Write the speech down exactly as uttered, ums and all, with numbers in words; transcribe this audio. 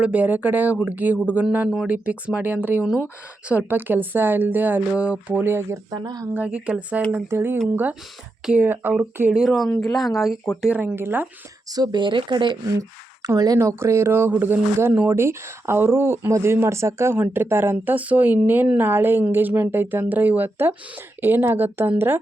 ಬೇರೆ ಕಡೆ ಹುಡುಗಿ ಹುಡುಗನ್ನ ನೋಡಿ ಫಿಕ್ಸ್ ಮಾಡಿ ಅಂದರೆ ಇವನು ಸ್ವಲ್ಪ ಕೆಲಸ ಇಲ್ಲದೆ ಅಲ್ಲಿ ಪೋಲಿಯಾಗಿರ್ತಾನೆ. ಹಾಗಾಗಿ ಕೆಲಸ ಇಲ್ಲ ಅಂತೇಳಿ ಇವಂಗೆ ಕೇ ಅವರು ಕೇಳಿರೋಂಗಿಲ್ಲ, ಹಾಗಾಗಿ ಕೊಟ್ಟಿರೋಂಗಿಲ್ಲ. ಸೊ ಬೇರೆ ಕಡೆ ಒಳ್ಳೆ ನೌಕರಿ ಇರೋ ಹುಡುಗನ್ಗೆ ನೋಡಿ ಅವರು ಮದ್ವೆ ಮಾಡ್ಸೋಕೆ ಹೊಂಟಿರ್ತಾರಂತ. ಸೊ ಇನ್ನೇನು ನಾಳೆ ಎಂಗೇಜ್ಮೆಂಟ್ ಐತಂದ್ರೆ ಇವತ್ತು ಏನಾಗತ್ತಂದ್ರೆ.